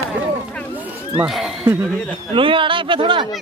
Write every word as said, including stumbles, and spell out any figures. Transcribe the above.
मा नुई अड़ाई पे थोड़ा।